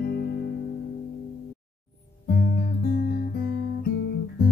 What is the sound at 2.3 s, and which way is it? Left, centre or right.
Guitar, left.